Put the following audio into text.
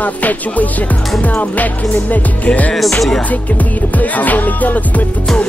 Infatuation, but now I'm lacking in education. The rhythm Yes, yeah. taking me to places only eloquent for total.